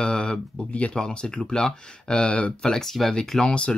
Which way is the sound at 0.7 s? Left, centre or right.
Left.